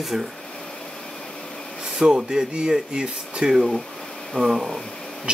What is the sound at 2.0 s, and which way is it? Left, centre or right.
Speech, centre.